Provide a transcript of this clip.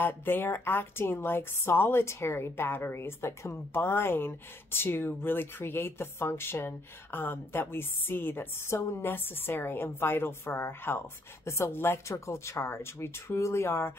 They are acting like solitary batteries that combine to really create the function that we see that's so necessary and vital for our health. This electrical charge. We truly are.